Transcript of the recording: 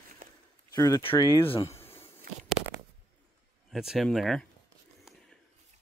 Through the trees, and that's him there.